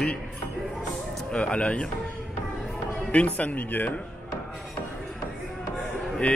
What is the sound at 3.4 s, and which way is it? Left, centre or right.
Speech, left.